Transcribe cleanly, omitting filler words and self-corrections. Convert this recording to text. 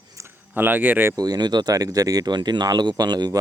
అలాగే రేపు 8వ తారీఖు జరిగేటువంటి 4 పనుల విభాగం.